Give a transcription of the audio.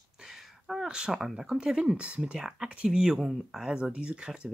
Ach, schau an, da kommt der Wind mit der Aktivierung. Also diese Kräfte